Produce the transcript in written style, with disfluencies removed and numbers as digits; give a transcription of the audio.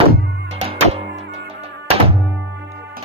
(no speech)